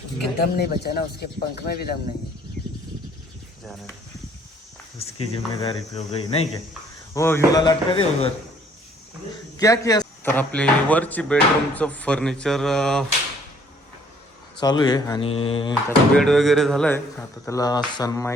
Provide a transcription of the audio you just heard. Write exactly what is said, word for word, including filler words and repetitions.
उसके दम नहीं बचा ना, उसके पंख में भी दम नहीं है। जाने दे। उसकी जिम्मेदारी पे हो गई नहीं क्या? वो झूला लटका दे उधर. क्या किया? तर आपली वरची बेडरूमचं फर्निचर चालू आहे आणि त्याचा बेड वगैरे झाला आहे. आता त्याला सनमाय.